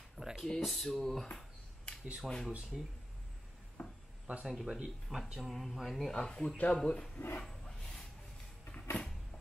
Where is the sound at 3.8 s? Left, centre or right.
Left.